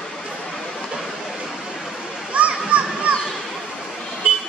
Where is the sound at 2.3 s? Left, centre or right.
Right.